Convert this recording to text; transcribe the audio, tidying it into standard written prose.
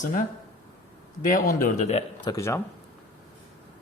D14'e de takacağım.